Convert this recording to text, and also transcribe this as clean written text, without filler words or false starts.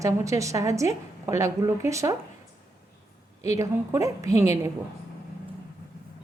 চামচের সাহায্যে কলাগুলোকে সব এইরকম করে ভেঙে নেব।